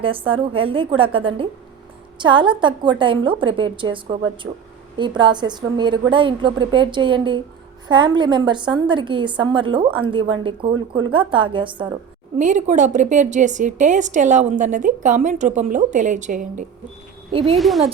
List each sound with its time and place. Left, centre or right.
0.0 s a woman's voice: right
12.4 s a woman's voice: right
17.6 s a woman's voice: centre